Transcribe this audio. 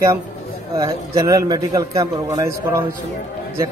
Camp, general medical camp organise করা হয়েছিল।